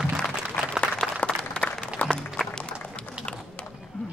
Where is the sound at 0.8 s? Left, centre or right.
Left.